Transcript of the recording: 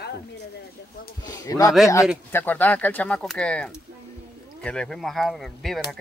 Una vez, mire. ¿Te acordás aquel chamaco que le fuimos a dejar víveres?